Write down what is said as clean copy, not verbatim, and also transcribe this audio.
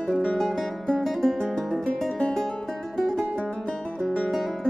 (no speech)